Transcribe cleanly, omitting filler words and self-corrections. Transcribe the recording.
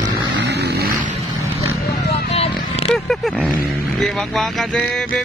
Di makwakan si.